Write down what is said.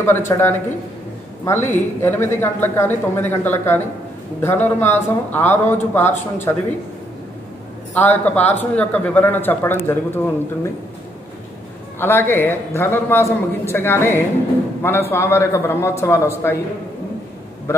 పరచడానికి మళ్ళీ 8 గంటలకు కానీ 9 గంటలకు కానీ ధనుర్మాసం ఆ రోజు పార్శ్వం చదివి ఆ యొక్క పార్శ్వం యొక్క వివరణ చెప్పడం జరుగుతూ ఉంటుంది. అలాగే ధనుర్మాసం ముగించగానే మన స్వామివారి యొక్క బ్రహ్మోత్సవాలు వస్తాయి.